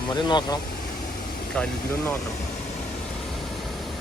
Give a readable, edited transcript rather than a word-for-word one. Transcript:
നോക്കണം, കല്ലും നോക്കണം.